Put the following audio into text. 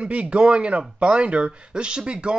Be going in a binder. This should be going.